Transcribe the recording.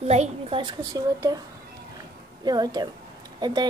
Light, you guys can see right there. Yeah, right there. And then